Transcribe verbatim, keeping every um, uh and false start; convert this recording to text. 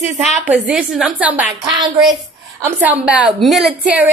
High positions. I'm talking about Congress. I'm talking about military.